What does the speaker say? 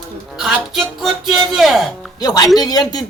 ಕಚ್ಚಿ ಕುಚ್ಚಿದೆ. ಈ ಹೊಟ್ಟಿಗೆ ಏನ್ ತಿಂತ?